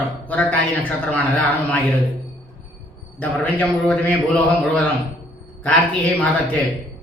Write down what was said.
புரட்டாதி நட்சத்திரமானது ஆரம்பமாகிறது. இந்த பிரபஞ்சம் முழுவதுமே, பூலோகம் முழுவதும் கார்த்திகை மாதத்தில்.